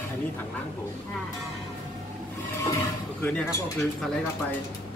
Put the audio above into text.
อันนี้ถังล้างผม ก็คือเนี่ยครับก็คือสไลด์เข้าไป